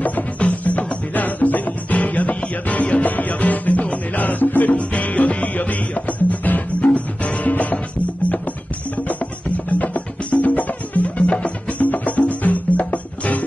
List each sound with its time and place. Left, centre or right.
0.0 s music: left
9.7 s music: left
11.1 s music: left
11.8 s music: left